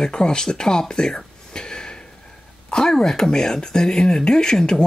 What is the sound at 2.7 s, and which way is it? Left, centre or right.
Speech, centre.